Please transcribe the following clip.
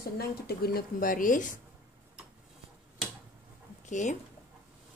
Senang kita guna pembaris. Okey.